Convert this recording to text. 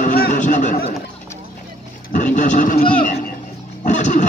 Jersey number. Jersey number 18.